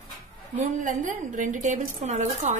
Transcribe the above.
3ல இருந்து 2 table spoon அளவுக்கு.